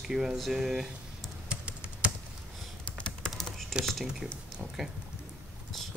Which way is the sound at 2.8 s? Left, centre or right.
Left.